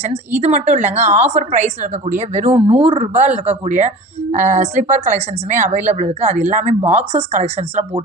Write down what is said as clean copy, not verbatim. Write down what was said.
இது மட்டும் இல்லைங்க, ஆஃபர் ப்ரைஸில் இருக்கக்கூடிய வெறும் 100 ரூபாயில் இருக்கக்கூடிய ஸ்லிப்பர் கலெக்ஷன்ஸுமே அவைலபிள் இருக்குது. அது எல்லாமே பாக்ஸஸ் கலெக்ஷன்ஸில் போட்டு.